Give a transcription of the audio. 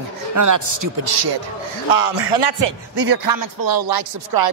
None of that stupid shit. And that's it. Leave your comments below, like, subscribe.